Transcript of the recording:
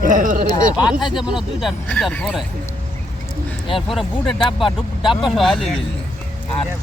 ভাত খাইছে মানে দুইটার পরে, এরপরে বুটের ডাব্বা ডাব্বা সহ আইলি। আর।